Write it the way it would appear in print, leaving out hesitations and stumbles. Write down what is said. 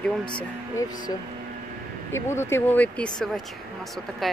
Идемся, и все. И будут его выписывать. У нас вот такая.